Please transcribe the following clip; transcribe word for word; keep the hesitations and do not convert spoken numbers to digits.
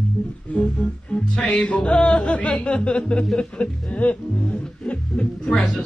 Table before me. Presence.